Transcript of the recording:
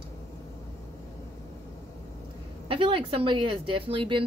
I feel like somebody has definitely been